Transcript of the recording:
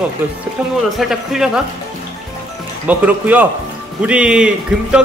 없고 평균보다 살짝 클려나? 뭐 그렇고요. 우리 금떡.